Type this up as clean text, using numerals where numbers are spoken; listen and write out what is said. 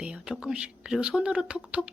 돼요. 조금씩. 그리고 손으로 톡톡.